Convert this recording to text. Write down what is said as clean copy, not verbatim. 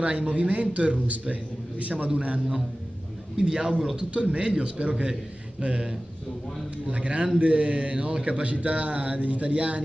In movimento e ruspe, e siamo ad un anno. Quindi auguro tutto il meglio, spero che la grande, no, capacità degli italiani.